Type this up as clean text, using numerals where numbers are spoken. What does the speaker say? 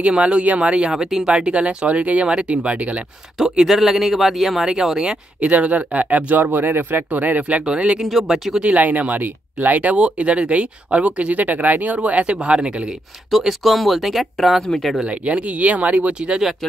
कि मान लो ये हमारे यहाँ पे तीन पार्टिकल हैं सॉलिड के, ये हमारे तीन पार्टिकल हैं, तो इधर लगने के बाद ये हमारे क्या हो रही हैं, इधर उधर एब्जॉर्ब हो रहे हैं, रिफ्लेक्ट हो रहे हैं, रिफ्लेक्ट हो रहे हैं, लेकिन जो बची कुची लाइन है हमारी लाइट है वो इधर गई और वो किसी से टकराई नहीं और वो ऐसे बाहर निकल गई, तो इसको हम बोलते हैं क्या, ट्रांसमिटेड लाइट। यानी कि ये हमारी वो चीज़ है जो एक्चुअल।